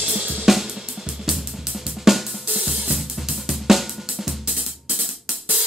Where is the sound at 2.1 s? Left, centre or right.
Centre.